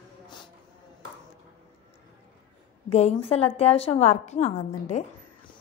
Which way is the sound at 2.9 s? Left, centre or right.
Left.